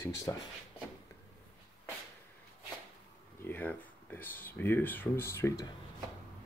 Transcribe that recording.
Stuff. You have this views from the street.